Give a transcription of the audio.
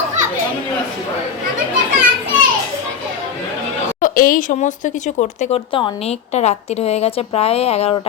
তো এই সমস্ত কিছু করতে করতে অনেকটা রাত্রির হয়ে গেছে, প্রায় 11টা।